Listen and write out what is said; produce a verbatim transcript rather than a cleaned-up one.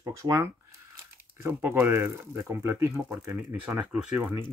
Xbox One. Quizá un poco de, de completismo, porque ni, ni son exclusivos ni,